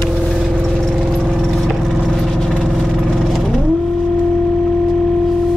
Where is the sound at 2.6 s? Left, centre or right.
Centre.